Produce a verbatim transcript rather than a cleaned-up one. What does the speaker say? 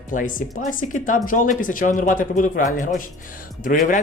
Маркетплейсі пасіки та бджоли, після чого генерувати прибуток в реальні гроші. Другий варіант.